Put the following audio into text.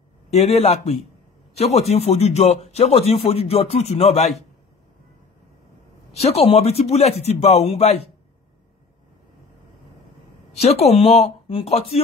Eré la pè. Ṣé kò tí ń fojú jọ truth náà báyìí? Ṣé kò mọ ibi tí bullet ti ba òun báyìí? Ṣé kò mọ nǹkan tí.